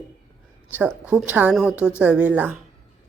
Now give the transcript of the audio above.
खूप छान होतो चवीला.